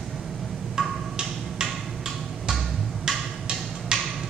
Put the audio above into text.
(no speech)